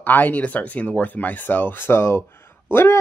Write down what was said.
I need to start seeing the worth of myself. So literally,